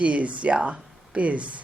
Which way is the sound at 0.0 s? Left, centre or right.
Right.